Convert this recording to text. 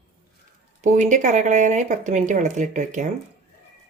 പൂവിന്റെ കറ കളയാനായി 10 മിനിറ്റ് വെള്ളത്തിലിട്ട് വയ്ക്കാം.